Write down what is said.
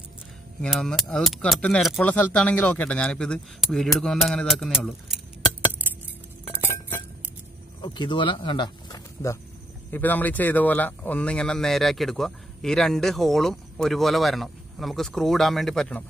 ഇങ്ങനെ ഒന്ന് അത് കറക്റ്റ് നിരപ്പുള്ള സ്ഥലത്താണെങ്കിൽ ഓക്കെ കേട്ടോ. ഞാനിപ്പോൾ ഇത് വീഡിയോ എടുക്കുന്നതുകൊണ്ട് അങ്ങനെ ഇതാക്കുന്നേ ഉള്ളൂ. ഓക്കെ, ഇതുപോലെ കണ്ട ഇതാ ഇപ്പം നമ്മൾ ഈ ചെയ്ത പോലെ ഒന്നിങ്ങനെ നേരാക്കി എടുക്കുക. ഈ രണ്ട് ഹോളും ഒരുപോലെ വരണം, നമുക്ക് സ്ക്രൂ ഇടാൻ വേണ്ടി പറ്റണം.